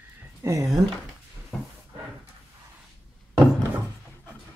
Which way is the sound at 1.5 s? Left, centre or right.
Centre.